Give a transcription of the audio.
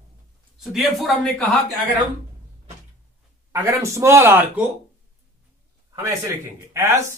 So therefore हमने कहा कि अगर हम स्मॉल are को हम ऐसे लिखेंगे, एज।